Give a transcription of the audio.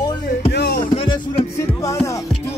Yo, no eres un MC, pana. Tú.